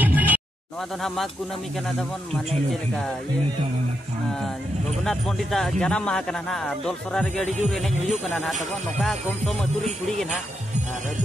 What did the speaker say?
ᱱᱚᱣᱟ ᱫᱚ ᱱᱟᱦᱟᱜ ᱢᱟᱜᱽ ᱠᱩᱱᱟᱹᱢᱤ ᱠᱟᱱᱟ ᱛᱟᱵᱚᱱ, ᱢᱟᱱᱮ ᱪᱮᱫ ᱞᱮᱠᱟ ᱤᱭᱟᱹ, ᱨᱚᱜᱷᱩᱱᱟᱛᱷ ᱯᱚᱱᱰᱤᱛᱟᱜ ᱡᱟᱱᱟᱢ ᱢᱟᱦᱟ ᱠᱟᱱᱟ ᱱᱟᱦᱟᱜ᱾ ᱟᱨ ᱫᱚᱞ ᱥᱚᱨᱟ ᱨᱮᱜᱮ ᱟᱹᱰᱤ ᱡᱳᱨ ᱮᱱᱮᱡ ᱦᱩᱭᱩᱜ ᱠᱟᱱᱟ ᱱᱟᱦᱟᱜ ᱛᱟᱵᱚᱱ᱾ ᱱᱚᱝᱠᱟ ᱠᱚᱢ ᱥᱚᱢ ᱟᱹᱛᱩ ᱨᱮᱱ ᱠᱩᱲᱤ ᱜᱮ ᱱᱟᱦᱟᱜ, ᱟᱨ ᱟᱹᱛᱩ